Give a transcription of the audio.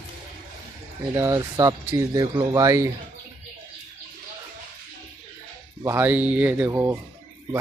इधर सब चीज़ देख लो भाई। भाई ये देखो।